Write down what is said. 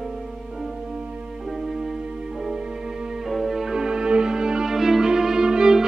(no speech)